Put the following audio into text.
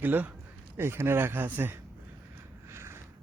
এগুলো এইখানে রাখা আছে।